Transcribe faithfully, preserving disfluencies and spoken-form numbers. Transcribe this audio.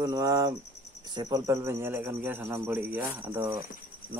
ᱱᱚᱣᱟ ᱥᱮᱯᱚᱞ ᱯᱮᱞ ᱯᱮ ᱧᱮᱞᱮᱫ ᱠᱟᱱ ᱜᱮᱭᱟ, ᱥᱟᱱᱟᱢ ᱵᱟᱹᱲᱤᱡ ᱜᱮᱭᱟ। ᱟᱫᱚ।